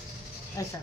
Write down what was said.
ऐसा।